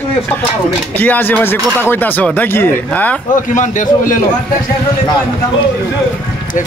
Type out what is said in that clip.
কি আজে বাজে কথা কইতাছ নাকি? হ্যাঁ। কিমান 150 হইলে।